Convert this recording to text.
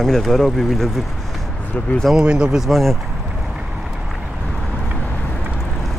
Ile zarobił, ile zrobił zamówień do wyzwania.